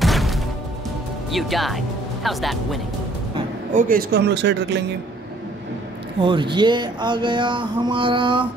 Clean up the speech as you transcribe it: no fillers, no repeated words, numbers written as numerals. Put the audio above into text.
You die. How's that winning? Okay, इसको हम लोग साइड रख लेंगे। और ये आ गया हमारा।